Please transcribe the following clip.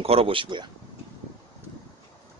걸어보시고요.